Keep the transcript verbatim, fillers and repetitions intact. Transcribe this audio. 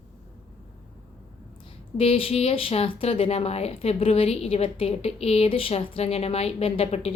ദേശീയ ശാസ്ത്ര ദിനമായ ഫെബ്രുവരി ഇരുപത്തിയെട്ട് ഏത് ശാസ്ത്രജ്ഞനുമായി ബന്ധപ്പെട്ടിരിക്കുന്നു?